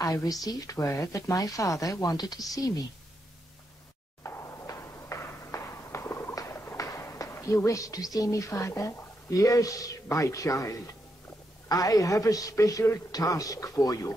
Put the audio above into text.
I received word that my father wanted to see me. You wish to see me, Father? Yes, my child. I have a special task for you.